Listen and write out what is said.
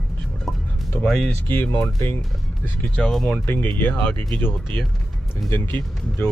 तो भाई इसकी माउंटिंग, इसकी चारों माउंटिंग गई है आगे की जो होती है इंजन की, जो।